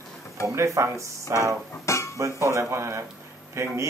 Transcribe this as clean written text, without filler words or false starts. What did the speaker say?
ผมได้ฟัง sound เบื้องต้นแล้วเพราะฉะนั้นเพลงนี้